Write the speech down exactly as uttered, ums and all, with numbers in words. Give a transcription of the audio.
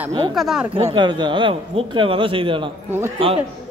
மூக்க தான் இருக்கு. மூக்க அதான் மூக்க வதம் செய்த இடம்.